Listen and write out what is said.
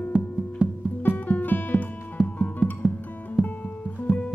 (no speech)